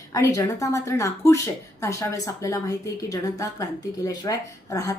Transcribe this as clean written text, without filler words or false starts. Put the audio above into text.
आणि जनता मात्र नाखुश आहे. तर अशा वेळेस आपल्याला माहिती आहे की जनता क्रांती केल्याशिवाय राहत.